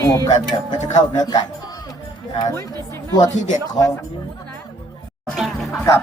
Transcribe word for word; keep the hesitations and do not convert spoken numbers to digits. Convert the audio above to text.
รวมกันเนี่ยก็จะเข้าเนื้อไก่ อ่า ตัวที่เด็ดของ กับ